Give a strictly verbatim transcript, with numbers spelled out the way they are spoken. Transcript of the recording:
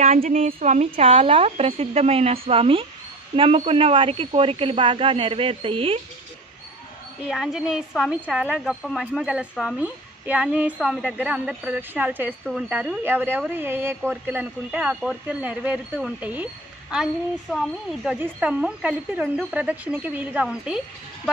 ఆంజనేయ స్వామి చాలా ప్రసిద్ధమైన స్వామి. నమ్ముకున్న వారికి కోరికలు బాగా నెరవేరుతాయి. ఈ ఆంజనేయ స్వామి చాలా గొప్ప మహిమగల స్వామి. ఈ ఆంజనేయ స్వామి దగ్గర అందరు ప్రదక్షిణాలు చేస్తూ ఉంటారు. ఎవరెవరు ఏ ఏ కోరికలు అనుకుంటే ఆ కోరికలు నెరవేరుతూ ఉంటాయి. ఆంజనేయ స్వామి ఈ ధ్వజస్తంభం కలిపి రెండు ప్రదక్షిణకి వీలుగా ఉంటాయి.